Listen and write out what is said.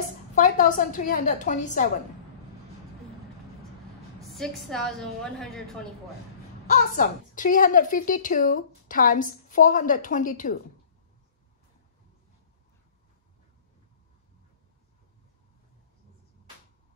5,327. 6,124. Awesome. 352 times 422.